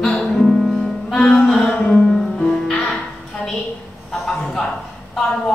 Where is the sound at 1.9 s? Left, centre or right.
Centre.